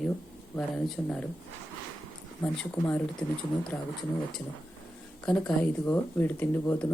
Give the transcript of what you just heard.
వారు అనుచున్నారు. మనుష్య కుమారుడు తినుచును త్రాగుచును వచ్చెను కనుక ఇదిగో వీడు తిండిబోతును.